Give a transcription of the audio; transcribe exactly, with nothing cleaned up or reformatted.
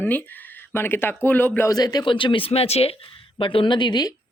అన్నీ మనకి తక్కువలో. బ్లౌజ్ అయితే కొంచెం మిస్ మ్యాచే, బట్ ఉన్నది ఇది.